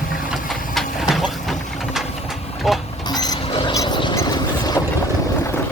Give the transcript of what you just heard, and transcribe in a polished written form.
โอ้ โอ้